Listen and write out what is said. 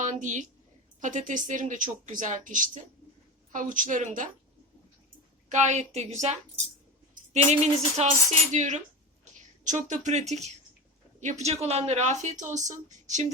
Değil. Patateslerim de çok güzel pişti. Havuçlarım da gayet de güzel. Denemenizi tavsiye ediyorum. Çok da pratik. Yapacak olanlara afiyet olsun. Şimdi